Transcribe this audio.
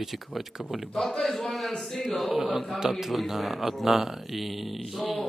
Критиковать кого-либо. Татва одна и